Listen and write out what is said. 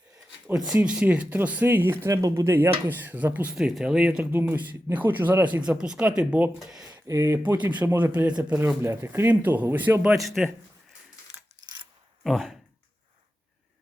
Оці всі троси, їх треба буде якось запустити. Але я так думаю, не хочу зараз їх запускати, бо потім ще може прийдеться переробляти. Крім того, ось бачите. О.